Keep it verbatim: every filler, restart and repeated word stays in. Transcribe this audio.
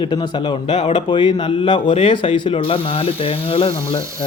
കിട്ടുന്ന സ്ഥലമുണ്ട്. അവിടെ പോയി നല്ല ഒരേ സൈസിലുള്ള നാല് തേങ്ങകൾ നമ്മൾ.